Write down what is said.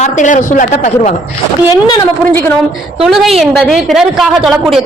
வார்த்தைகளை ரசூலுல்லாஹ்ட்ட பகிர்வாங்க. அப்ப என்ன நம்ம புரிஞ்சுக்கணும்? தொழுகை என்பது பிறருக்காக தொழக்கூடிய.